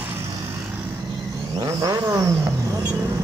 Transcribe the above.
(no speech)